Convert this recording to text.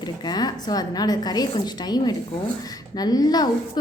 இருக்கேன். ஸோ அதனால் கரைய கொஞ்சம் டைம் எடுக்கும். நல்லா உப்பு.